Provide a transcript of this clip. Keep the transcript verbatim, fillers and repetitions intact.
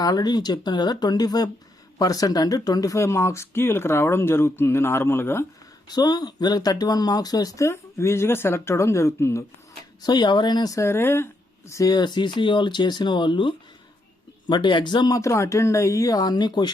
Already నేను చెప్తాను కదా, twenty five percent అంటే ట్వంటీ ఫైవ్ మార్క్స్కి వీళ్ళకి రావడం జరుగుతుంది నార్మల్గా. సో వీళ్ళకి thirty one marks వస్తే ఈజీగా సెలెక్ట్ అవ్వడం జరుగుతుంది. సో ఎవరైనా సరే సి సీసీఈ వాళ్ళు చేసిన వాళ్ళు, బట్ ఎగ్జామ్ మాత్రం అటెండ్ అయ్యి అన్ని క్వశ్చన్.